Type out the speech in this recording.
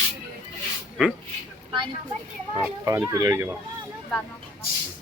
ഉം? ആ, പാനിപ്പൂരി കഴിക്കണം.